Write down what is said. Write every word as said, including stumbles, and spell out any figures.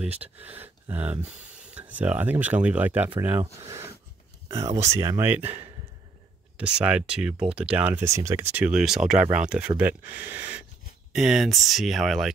Least. Um, so I think I'm just gonna leave it like that for now. Uh, we'll see. I might decide to bolt it down if it seems like it's too loose. I'll drive around with it for a bit and see how I like